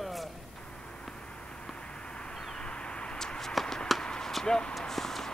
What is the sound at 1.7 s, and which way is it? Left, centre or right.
Vehicle, centre.